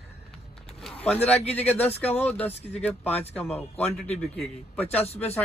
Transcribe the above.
15 की जगह 10 कमाओ, 10 की जगह 5 कमाओ, क्वांटिटी बिकेगी। 50 रुपये।